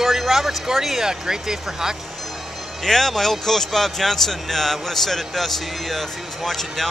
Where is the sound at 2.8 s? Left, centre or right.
Centre.